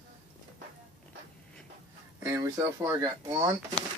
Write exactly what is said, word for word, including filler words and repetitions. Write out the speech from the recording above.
And we so far got one,